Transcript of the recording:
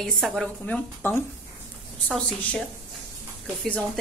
É isso, agora eu vou comer um pão com salsicha que eu fiz ontem.